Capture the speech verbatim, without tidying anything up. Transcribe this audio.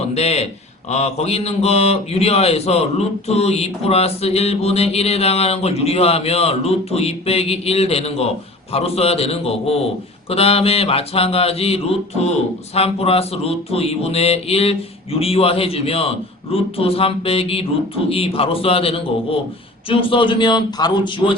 건데 어, 거기 있는 거 유리화해서 루트 이 플러스 일분의 일에 해당하는 걸 유리화하면 루트 이 빼기 일 되는 거 바로 써야 되는 거고, 그 다음에 마찬가지 루트 삼 플러스 루트 이분의 일 유리화 해주면 루트 삼 빼기 루트 이 바로 써야 되는 거고, 쭉 써주면 바로 지워지.